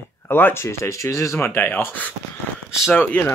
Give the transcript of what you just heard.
I like Tuesdays. Tuesdays are my day off. So, you know.